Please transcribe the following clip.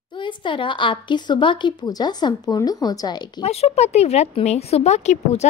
तो इस तरह आपकी सुबह की पूजा संपूर्ण हो जाएगी। पशुपति व्रत में सुबह की पूजा।